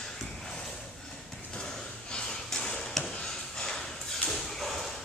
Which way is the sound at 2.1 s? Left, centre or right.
Centre.